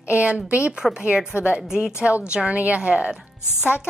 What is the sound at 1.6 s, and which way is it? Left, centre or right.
Speech, centre.